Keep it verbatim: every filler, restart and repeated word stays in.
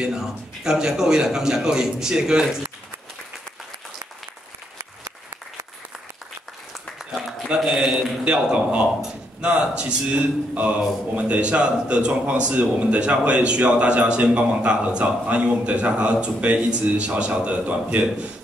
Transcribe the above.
吼。感谢各位啦，感谢各位，谢谢各位的支持。咱的廖董吼，那其实呃，我们等一下的状况是我们等一下会需要大家先帮忙大合照，啊，因为我们等一下还要准备一支小小的短片。